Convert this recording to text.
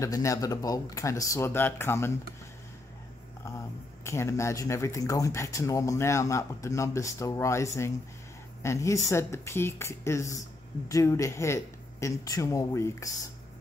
Of inevitable, kind of saw that coming. Can't imagine everything going back to normal now, not with the numbers still rising. And he said the peak is due to hit in 2 more weeks.